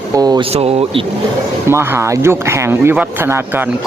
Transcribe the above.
โอโซอิก มหายุคแห่งวิวัฒนาการ